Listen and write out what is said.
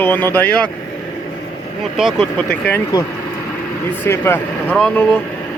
Воно да як. Ну так от потихеньку і сипе гранулу.